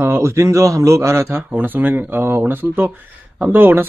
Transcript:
उस दिन जो हम लोग आ रहा था अरुणाचल में, अरुणाचल तो हम तो अरुणाचल।